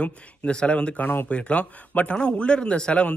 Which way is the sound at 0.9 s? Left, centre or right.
Left.